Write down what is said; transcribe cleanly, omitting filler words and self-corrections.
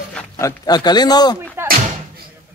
A Calino.